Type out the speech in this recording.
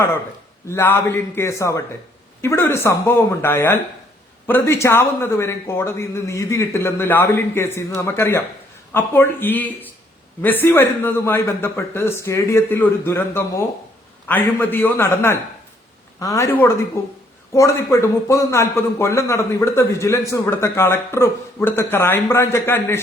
ആവട്ടെ, ലാവലിൻ കേസാവട്ടെ, ഇവിടെ ഒരു സംഭവം ഉണ്ടായാൽ പ്രതി ചാവുന്നത് വരെ കോടതിയിൽ നിന്ന് നീതി കിട്ടില്ലെന്ന് ലാവലിൻ കേസിൽ നിന്ന് നമുക്കറിയാം. അപ്പോൾ ഈ മെസ്സി വരുന്നതുമായി ബന്ധപ്പെട്ട് സ്റ്റേഡിയത്തിൽ ഒരു ദുരന്തമോ അഴിമതിയോ നടന്നാൽ ആര് കോടതി പോകും? കോടതി പോയിട്ട് 30-40 കൊല്ലം നടന്ന് ഇവിടുത്തെ വിജിലൻസും ഇവിടുത്തെ കളക്ടറും ഇവിടുത്തെ ക്രൈംബ്രാഞ്ചൊക്കെ.